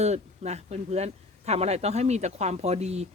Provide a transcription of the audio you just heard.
ดนะเพื่อนๆทำอะไรต้องให้มีแต่ความพอดี